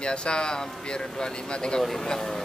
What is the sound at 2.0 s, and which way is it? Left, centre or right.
Speech, centre.